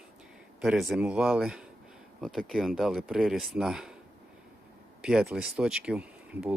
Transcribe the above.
Перезимували. Отакий он дали приріст на 5 листочків. Було.